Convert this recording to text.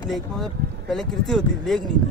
Lake में पहले कृषि होती थी, लेक नहीं थी।